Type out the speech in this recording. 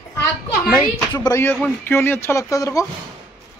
आपको हमारी नहीं चुप रहिए एक मिनट, क्यों नहीं अच्छा लगता तेरे को?